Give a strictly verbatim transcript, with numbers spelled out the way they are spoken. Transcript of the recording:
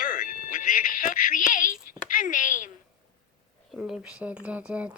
Learn with the Excel. Create a name. Şimdi bir şeyler.